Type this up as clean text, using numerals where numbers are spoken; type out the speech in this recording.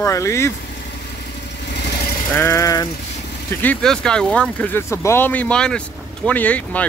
I leave. And to keep this guy warm, because it's a balmy minus 28 in my